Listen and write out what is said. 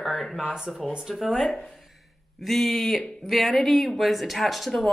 Aren't massive holes to fill in. The vanity was attached to the wall.